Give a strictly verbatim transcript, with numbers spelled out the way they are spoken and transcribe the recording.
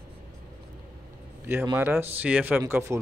ये हमारा C F M का फुल।